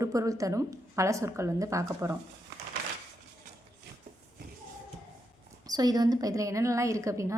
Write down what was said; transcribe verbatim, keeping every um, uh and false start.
பொருள் தரும் பல சொற்கள் வந்து பார்க்க போகிறோம். ஸோ இது வந்து இப்போ இதில் என்னென்னலாம் இருக்குது அப்படின்னா.